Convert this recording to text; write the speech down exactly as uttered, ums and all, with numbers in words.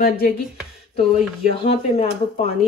बन जाएगी। तो यहाँ पे मैं अब पानी।